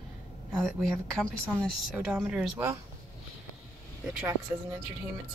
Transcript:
Now that we have a compass on this odometer as well, that tracks as an entertainment.